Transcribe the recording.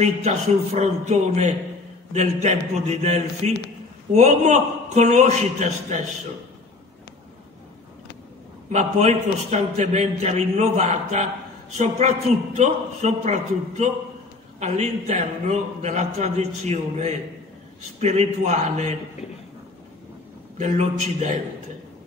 Scritta sul frontone del Tempio di Delfi: uomo, conosci te stesso, ma poi costantemente rinnovata, soprattutto all'interno della tradizione spirituale dell'Occidente.